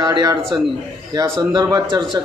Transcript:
अडीअडचणी या संदर्भात चर्चा.